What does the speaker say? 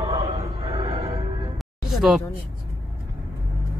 Stop.